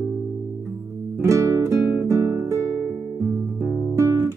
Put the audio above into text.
(no speech)